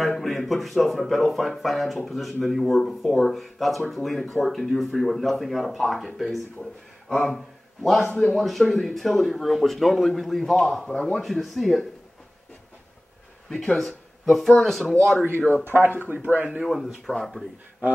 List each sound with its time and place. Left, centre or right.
0.2 s a man's voice: centre
13.7 s speech: centre
15.6 s a man's voice: right
16.6 s speech: centre